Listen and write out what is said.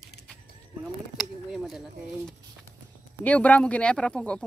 Mga muna pwede ko yung madala kay. Gi obra mo gini para pungko.